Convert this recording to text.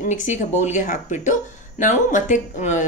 ಮಿಕ್ಸಿಗೆ ಬೌಲ್ಗೆ ಹಾಕಿಬಿಟ್ಟು ನಾವು ಮತ್ತೆ.